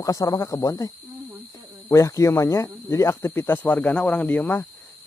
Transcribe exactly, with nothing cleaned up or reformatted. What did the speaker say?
Ka sawah, ka kebon teh. Muhun, seueur. Wayah kieu mah nya, jadi aktivitas wargana orang dieu mah.